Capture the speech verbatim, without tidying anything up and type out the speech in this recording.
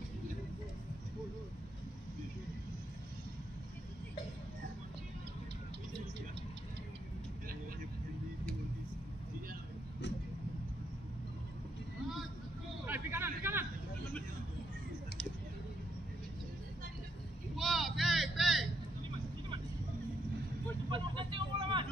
Dua, B, B.